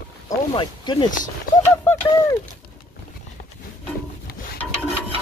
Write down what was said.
Oh my goodness. Motherfucker!